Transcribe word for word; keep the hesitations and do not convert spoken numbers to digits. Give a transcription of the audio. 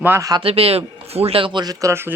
মাল হাতে পেয়ে ফুল টাকা পরিশোধ করার সুযোগ।